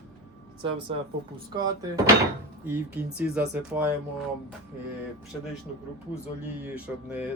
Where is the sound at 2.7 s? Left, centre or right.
Centre.